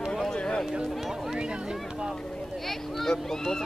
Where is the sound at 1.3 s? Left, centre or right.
Right.